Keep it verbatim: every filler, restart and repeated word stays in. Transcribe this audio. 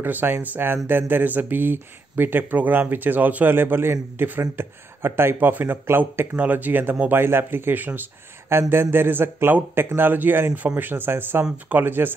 Science, and then there is a B BTech program which is also available in different uh, type of you know cloud technology and the mobile applications. And then there is a cloud technology and information science. Some colleges.